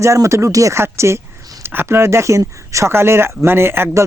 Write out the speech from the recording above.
যার মতো লুটিয়ে খাচ্ছে। আপনারা দেখেন সকালের মানে একদল।